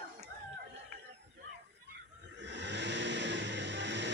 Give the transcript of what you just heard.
(no speech)